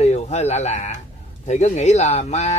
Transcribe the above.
Điều hơi lạ lạ thì cứ nghĩ là ma.